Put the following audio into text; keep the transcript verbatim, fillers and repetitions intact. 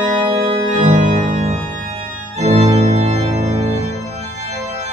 (no speech)